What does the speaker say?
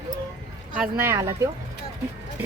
आज नाही आला तो.